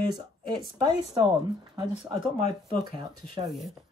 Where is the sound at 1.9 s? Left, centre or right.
Centre.